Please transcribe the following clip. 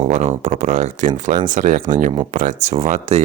Говоримо про проект Influencer, як на ньому працювати.